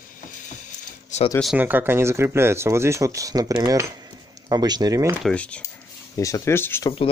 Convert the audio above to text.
Соответственно, как они закрепляются. Вот здесь вот, например, обычный ремень, то есть есть отверстие, чтобы туда